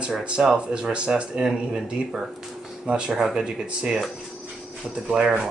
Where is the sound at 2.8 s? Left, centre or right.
Right.